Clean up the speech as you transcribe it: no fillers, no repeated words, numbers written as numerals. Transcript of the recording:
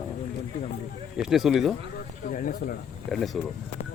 ಇದೊಂದು ಒಂಟಿ ನಮ್ಮದು. ಎಷ್ಟನೇ ಸೂಲು ಇದು? ಇದು ಎರಡನೇ ಸೂಲಣ್ಣ. ಎರಡನೇ ಸೂಲು.